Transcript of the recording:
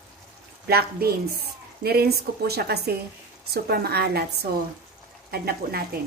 Black beans. Nirinse ko po siya kasi super maalat. So, add na po natin.